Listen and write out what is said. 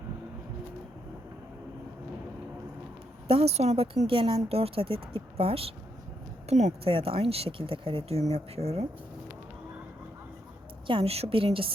Daha sonra bakın gelen 4 adet ip var. Bu noktaya da aynı şekilde kare düğüm yapıyorum. Yani şu birinci.